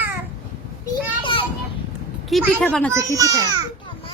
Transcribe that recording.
কি পিঠা বানাচ্ছ? কি পিঠা?